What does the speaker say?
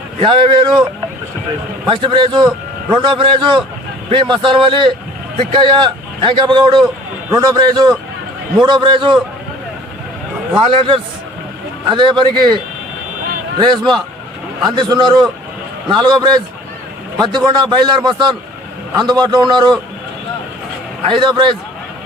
50,000 first prize. రెండో price P Mastanvali Tikkayya వెంకప్పగౌడు రెండో price. మూడో ప్రైజు వాలంటీర్స్ అదే పనికి రేష్మా అందిస్తున్నారు. నాలుగో ప్రైజ్ పత్తికొండ బయలుదేరి మస్తాన్ అందుబాటులో ఉన్నారు. ఐదో ప్రైజ్.